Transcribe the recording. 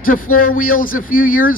To four wheels a few years.